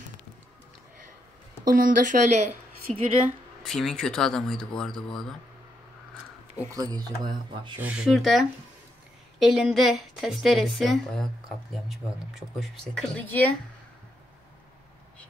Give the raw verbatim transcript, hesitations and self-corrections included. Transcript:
Onun da şöyle figürü. Filmin kötü adamıydı bu arada bu adam. Okla geziyor, bayağı vahşi oldu. Şurada elinde testeresi. Bayağı katliamcı bir adam. Çok hoş bir set. Kılıcı.